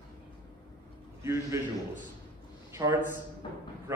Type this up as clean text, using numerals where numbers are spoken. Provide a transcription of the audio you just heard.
Use visuals, charts,